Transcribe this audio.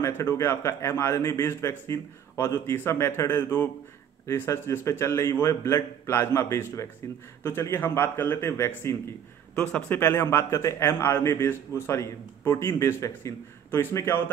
Method हो गया आपका mRNA based vaccine, और जो तीसरा मेथड है जो रिसर्च जिस पे चल रही वो है blood plasma based vaccine. तो चलिए हम बात कर लेते हैं वैक्सीन की। तो सबसे पहले हम बात करते हैं mRNA based, sorry protein based vaccine. तो इसमें क्या होता